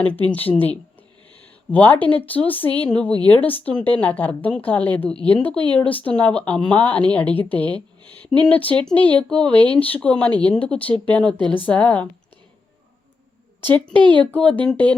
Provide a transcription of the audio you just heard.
అనిపించింది. వాటిని చూసి నువ్వు ఏడుస్తుంటే నాకు అర్థం కాలేదు. ఎందుకు ఏడుస్తున్నావు అమ్మా అని అడిగితే, నిన్ను చట్నీ ఎక్కువ వేయించుకోమని ఎందుకు చెప్పానో తెలుసా? చట్నీ ఎక్కువ తింటే.